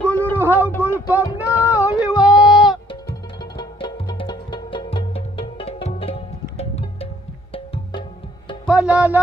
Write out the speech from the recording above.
ګل روح او ګل فام ناوی وه. په لالا.